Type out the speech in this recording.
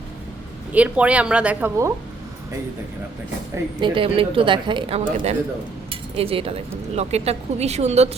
এরপরে আমরা দেখাবো, এই যে দেখেন আপনাকে, এটা এমনি একটু দেখাই, আমাকে দেন। এই যে এটা দেখেন, লকেটটা খুবই সুন্দর।